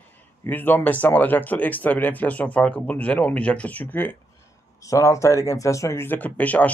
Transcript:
%15 zam alacaktır. Ekstra bir enflasyon farkı bunun üzerine olmayacaktır. Çünkü son 6 aylık enflasyon %45'i aştı.